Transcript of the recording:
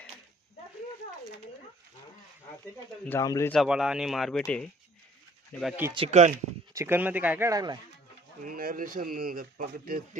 जांभळीचा बळा आणि मारबेटे आणि बाकी चिकन. चिकनमध्ये काय काय टाकलाय?